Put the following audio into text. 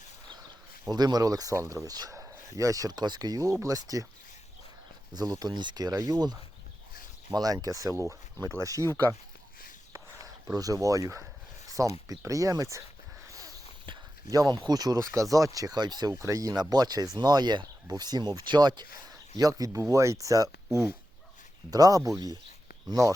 Володимир Олександрович, я з Черкаської області, Золотоніський район, маленьке село Миклашівка. Проживаю, сам підприємець. Я вам хочу розказати, чи хай вся Україна бачить, знає, бо всі мовчать, як відбувається у Драбові.